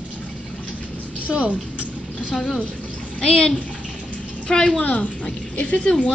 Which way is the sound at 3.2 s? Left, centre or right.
Left.